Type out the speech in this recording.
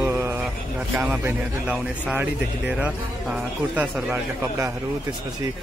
घरका आमा बहिनीहरूले लाउने साडीदेखि लिएर कुर्ता सलवारका कपडाहरू, त्यसपछि।